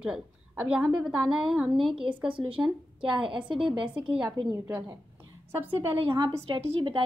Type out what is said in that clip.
अब यहाँ पे बताना है हमने कि इसका सोल्यूशन क्या है, एसिड है, बेसिक है या फिर न्यूट्रल है। सबसे पहले यहाँ पे स्ट्रेटजी बताई।